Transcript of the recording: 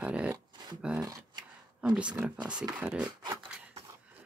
Cut it, but I'm just going to fussy cut it.